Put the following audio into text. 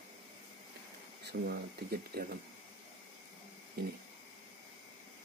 Semua tiga di dalam ini.